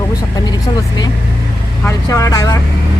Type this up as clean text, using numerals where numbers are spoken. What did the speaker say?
बघू शकता, मी रिक्षात बसले. हा रिक्षावाला ड्रायव्हर.